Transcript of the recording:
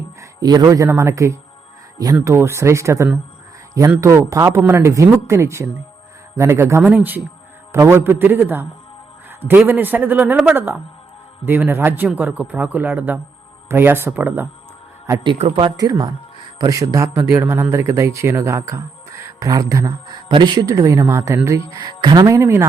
ఈ రోజున మనకి ఎంతో శ్రేష్టతను, ఎంతో పాపము నుండి విముక్తినిచ్చింది. గనుక గమనించి ప్రభు వైపు తిరుగుదాము, దేవుని సన్నిధిలో నిలబడదాం, దేవుని రాజ్యం కొరకు ప్రాకులాడదాం, ప్రయాసపడదాం. అట్టి కృపా తీర్మానం పరిశుద్ధాత్మ దేవుడు మనందరికీ దయచేయనుగాక. ప్రార్థన. పరిశుద్ధుడు అయిన మా తండ్రి, ఘనమైన మీ